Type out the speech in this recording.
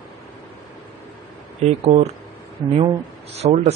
एक और new sold.